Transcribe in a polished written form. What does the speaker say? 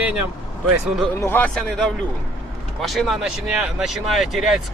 То есть, ну, газ я не давлю. Машина начинає терять.